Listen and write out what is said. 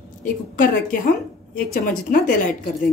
एक कुकर रख के हम 1 चम्मच जितना तेल ऐड कर देंगे।